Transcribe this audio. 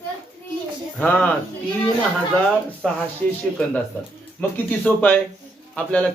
हा, 3600 सेकंद असतात. मग किती सोपं आहे आपल्याला.